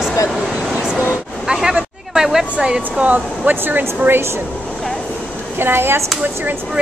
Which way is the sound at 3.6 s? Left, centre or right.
Right.